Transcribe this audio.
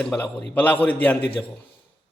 বালা করি, বালা করি ধ্যান দি দেখো।